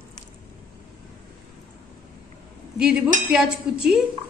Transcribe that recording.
দিয়ে দেব পেঁয়াজ কুচি।